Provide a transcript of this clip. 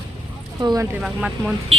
ಹೋಗೋಣ್ರಿ ಇವಾಗ ಮತ್ತೆ ಮುಂದೆ.